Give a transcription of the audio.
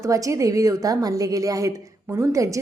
महत्वाचे देवी देवता मानले गेले आहेत, म्हणून त्यांची.